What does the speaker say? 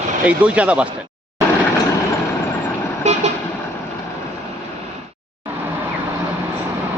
এই দইচাঁদা bus stand.